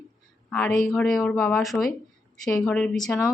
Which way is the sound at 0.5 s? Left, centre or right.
Centre.